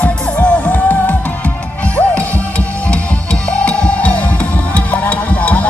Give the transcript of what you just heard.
น่ารักจ๋า